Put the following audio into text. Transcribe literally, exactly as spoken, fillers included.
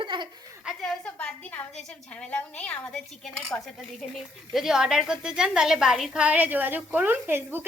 আচ্ছা, ওইসব বাদ দিন, আমাদের এসব ঝামেলাও নেই। আমাদের চিকেনের কষাটা দেখে নিন। যদি অর্ডার করতে চান তাহলে বাড়ির খাবারে যোগাযোগ করুন ফেসবুকে।